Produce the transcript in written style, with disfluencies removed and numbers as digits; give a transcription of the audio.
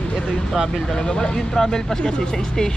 Ito yung travel talaga. Wala, yung travel pass kasi sa station.